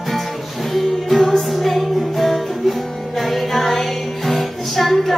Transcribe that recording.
ฉันไม่รู้สักนิดเธอกันหน่อยหน่อยแต่ฉันก็